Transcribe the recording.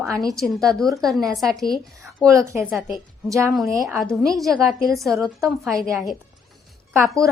आणि चिंता दूर करण्यासाठी ओळखले जाते, ज्यामुळे आधुनिक जगातील सर्वोत्तम फायदे आहेत. कापूर.